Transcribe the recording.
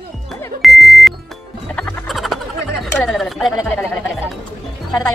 Ulit, ulit, ulit, ulit, ulit, ulit, ulit, ulit. Masyado tayo.